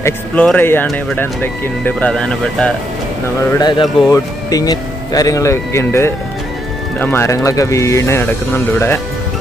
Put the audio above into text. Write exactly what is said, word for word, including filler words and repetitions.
Explore ചെയ്യാണ് ഇവിടെ എന്തൊക്കെയുണ്ട് പ്രധാനപ്പെട്ട. നമ്മളിവിടെ ഇതാ ബോട്ടിങ് കാര്യങ്ങളൊക്കെ ഉണ്ട്. ഇതാ മരങ്ങളൊക്കെ വീണ് കിടക്കുന്നുണ്ട് ഇവിടെ.